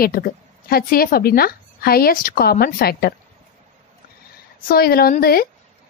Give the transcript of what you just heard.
கேட்டிருக்கு. ஹெச்சிஎஃப் அப்படின்னா highest common factor. So இதில் வந்து